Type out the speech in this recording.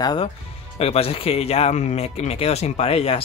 Lo que pasa es que ya me quedo sin pared, ya.